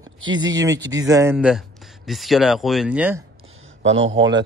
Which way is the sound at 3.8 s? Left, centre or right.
Right.